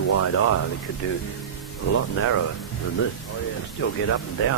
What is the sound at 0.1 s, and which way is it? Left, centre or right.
Speech, left.